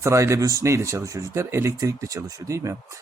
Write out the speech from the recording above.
Trolleybüs ne ile çalışıyor çocuklar? Elektrikle çalışıyor değil mi?